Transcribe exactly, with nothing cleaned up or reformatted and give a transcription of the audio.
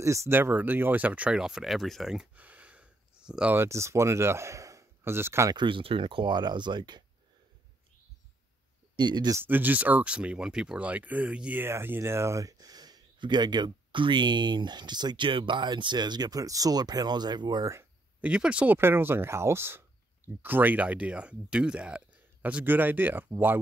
It's never, you always have a trade-off in everything. So I just wanted to, I was just kinda cruising through in a quad. I was like, it just, it just irks me when people are like, oh yeah, you know, we gotta go green, just like Joe Biden says, you gotta put solar panels everywhere. If you put solar panels on your house, great idea. Do that. That's a good idea. Why